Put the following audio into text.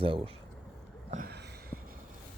Załóż.